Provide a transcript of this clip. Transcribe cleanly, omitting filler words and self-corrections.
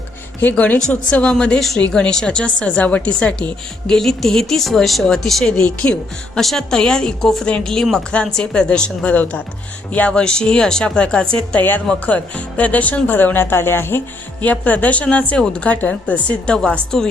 हे गणेशोत्सवामध्ये श्री गणेशाच्या सजावटीसाठी गेली 33 वर्ष अतिशय रेखीव अशा तयार इको फ्रेंडली मखरांचे प्रदर्शन भरवतात. यावर्षीही अशा प्रकारचे तयार मखर प्रदर्शन भरवण्यात आले आहे. या प्रदर्शनाचे उद्घाटन प्रसिद्ध वास्तू.